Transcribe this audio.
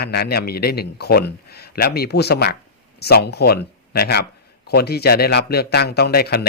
านนั้นเนี่ยมีได้ 1 คน แล้วมีผู้สมัคร 2 คนนะครับ คนที่จะได้รับเลือกตั้งต้องได้คะแน